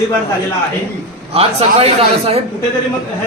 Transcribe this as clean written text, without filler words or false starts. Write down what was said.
गोळीबार झालेला आहे. आज सकाळी झालं साहेब. कुठेतरी मग.